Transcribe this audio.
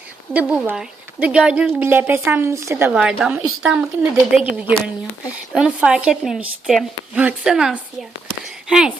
Bir de bu var. Bir de gördüğünüz gibi LPS Miniş'te de vardı ama üstten bakınca dede gibi görünüyor. Ben onu fark etmemiştim. Baksana Asya. Her neyse.